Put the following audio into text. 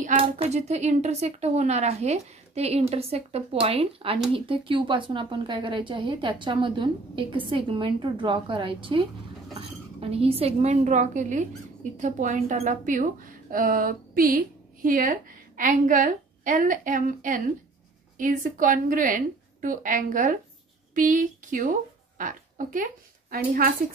Arc जिथे intersect होणार आहे ते इंटरसेक्ट पॉइंट आणि इथे क्यू पासून आपण काय करायचे आहे, त्याच्यामधून एक सेगमेंट ड्रॉ करायची आहे. आणि ही सेगमेंट ड्रॉ केली, इथं पॉइंट आला P. Here angle LMN is congruent to angle PQR. Okay, आणि हा